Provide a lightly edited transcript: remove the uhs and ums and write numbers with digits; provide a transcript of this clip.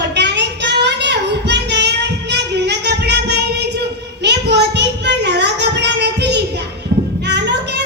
મોટાને જ કહો ને, હું પણ ગયા વર્ષના જૂના કપડાં પહેરું છું. મેં પોતે જ પણ નવા કપડાં નથી લીધા. નાનો.